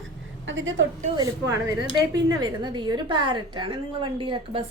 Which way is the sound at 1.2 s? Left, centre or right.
Centre.